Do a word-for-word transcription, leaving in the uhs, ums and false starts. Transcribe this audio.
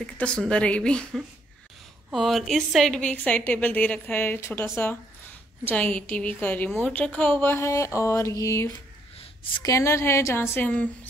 कितना सुंदर है ये भी। और इस साइड भी एक साइड टेबल दे रखा है छोटा सा, जहाँ ये टीवी का रिमोट रखा हुआ है और ये स्कैनर है जहाँ से हम।